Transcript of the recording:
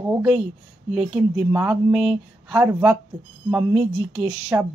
हो गई, लेकिन दिमाग में हर वक्त मम्मी जी के शब्द।